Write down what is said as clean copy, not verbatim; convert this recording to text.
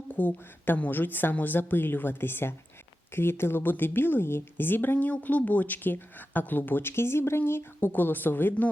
Та можуть самозапилюватися. Квіти лободи білої зібрані у клубочки, а клубочки зібрані у колосовидну.